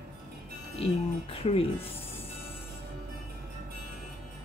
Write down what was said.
Increase.